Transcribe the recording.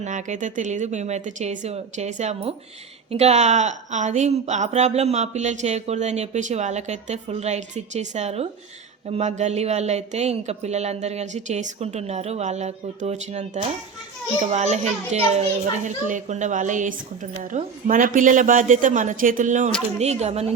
నాకైతే తెలియదు. మేమైతే చేసాము. ఇంకా అది ఆ ప్రాబ్లం మా పిల్లలు చేయకూడదని చెప్పేసి వాళ్ళకైతే ఫుల్ రైట్స్ ఇచ్చేసారు మా గల్లీ వాళ్ళైతే. ఇంకా పిల్లలందరూ కలిసి చేసుకుంటున్నారు వాళ్ళకు తోచినంత. ఇంకా వాళ్ళ హెల్ప్, ఎవరి హెల్ప్ లేకుండా వాళ్ళే చేసుకుంటున్నారు. మన పిల్లల బాధ్యత మన చేతుల్లో ఉంటుంది.